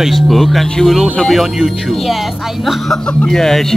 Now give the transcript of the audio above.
Facebook, and she will also be on YouTube. Yes, I know. Yeah, she